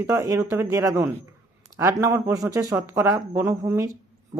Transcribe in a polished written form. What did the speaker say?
এর উত্তর হবে দেরাদুন। 8 নম্বর প্রশ্ন হচ্ছে শতকরা বনভূমির।